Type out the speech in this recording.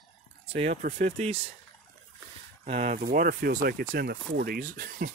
Say upper 50s. The water feels like it's in the 40s.